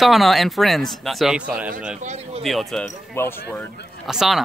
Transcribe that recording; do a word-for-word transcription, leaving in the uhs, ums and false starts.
Sauna and friends. so. Not a sauna as in a deal, it's a Welsh word. A sauna.